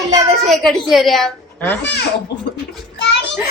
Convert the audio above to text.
ഇല്ലാതെ ഷേക്ക് അടിച്ചു തരാം. ഏ?